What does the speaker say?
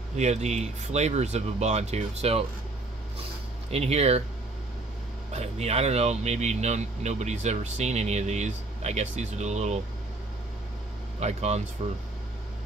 We have the flavors of Ubuntu. So in here, I mean, I don't know, maybe nobody's ever seen any of these. I guess these are the little icons for.